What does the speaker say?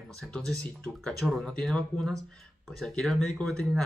Entonces, si tu cachorro no tiene vacunas, pues hay que ir al médico veterinario.